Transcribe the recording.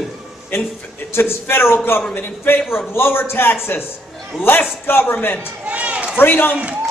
To the federal government in favor of lower taxes, less government, freedom.